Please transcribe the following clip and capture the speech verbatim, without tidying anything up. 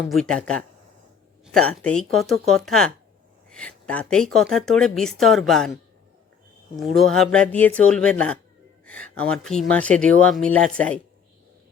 নব্বই টাকা। তাতেই কত কথা, তাতেই কথা তোড়ে বিস্তর বান। বুড়ো হাবড়া দিয়ে চলবে না, আমার ফি মাসে রেওয়া মিলা চাই।